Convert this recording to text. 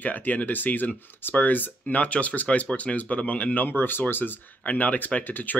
At the end of this season. Spurs, not just for Sky Sports News, but among a number of sources, are not expected to trigger.